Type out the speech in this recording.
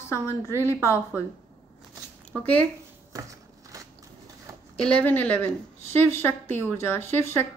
Someone really powerful. Okay, 11 11 Shiv Shakti Urja, Shiv Shakti.